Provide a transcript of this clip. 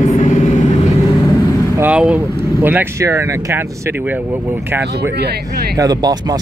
Well, next year in Kansas City, we're in Kansas. Oh, right, right. Yeah, the Boss.